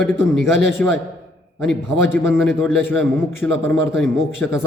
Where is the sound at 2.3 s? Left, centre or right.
Centre.